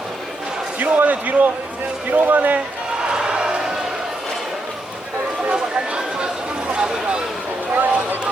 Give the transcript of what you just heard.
뒤로 가네, 뒤로. 뒤로 가네.